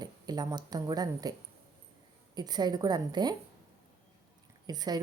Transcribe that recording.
ఇలా మొత్తం కూడా అంతే. ఇటు సైడ్ కూడా అంతే. ఇటు సైడ్.